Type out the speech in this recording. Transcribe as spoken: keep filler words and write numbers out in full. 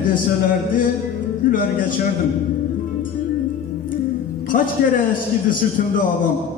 Deselerdi güler geçerdim. Kaç kere eskidi sırtımda abam.